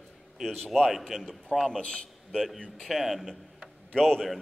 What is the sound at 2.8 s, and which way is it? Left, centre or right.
Speech, centre.